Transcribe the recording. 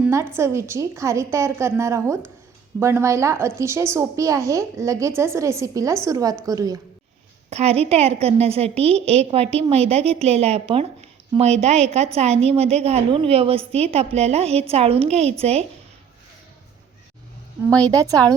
भन्नाट चवीची खारी तयार करणार आहोत. बनवायला अतिशय सोपी आहे. लगेचच रेसिपीला सुरुवात करूया. खारी तयार करण्यासाठी एक वाटी मैदा घेतलेला आहे आपण. मैदा एका चाळणीमध्ये घालून व्यवस्थित आपल्याला हे चाळून घ्यायचं आहे. मैदा चाळून.